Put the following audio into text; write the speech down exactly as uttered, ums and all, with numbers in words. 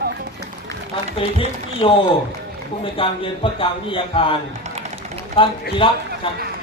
ท่านตรีทิพย์วิโย ผู้อำนวยการเรียนพระกลางวิทยาคาร ท่านจิรัตน์ฉัตร